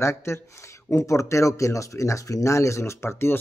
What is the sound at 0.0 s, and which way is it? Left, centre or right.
Speech, left.